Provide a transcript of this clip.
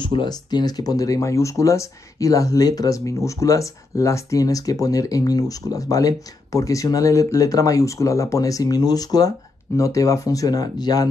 Tienes que poner en mayúsculas y las letras minúsculas las tienes que poner en minúsculas, ¿vale? Porque si una letra mayúscula la pones en minúscula, no te va a funcionar. Ya.